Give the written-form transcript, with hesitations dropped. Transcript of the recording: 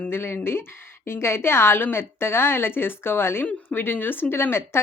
ఉందిలేండి. ఇంకైతే ఆలు మెత్తగా ఇలా చేసుకోవాలి. వీటిని చూస్తుంటే ఇలా మెత్తగా.